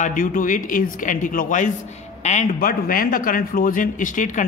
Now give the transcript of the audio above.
due to it is anticlockwise, and but when the current flows in straight